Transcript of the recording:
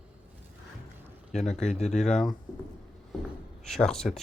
Yenə qeyd edirəm. Şəxsi.